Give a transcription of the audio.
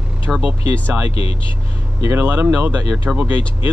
Turbo PSI gauge. You're gonna let them know that your turbo gauge is